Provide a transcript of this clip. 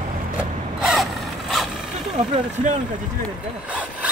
좀 앞으로 가서 지나가는 것까지 찍어야 되니까요.